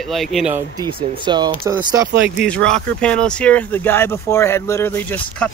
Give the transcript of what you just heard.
Like, you know, decent. So the stuff like these rocker panels here, the guy before had literally just cut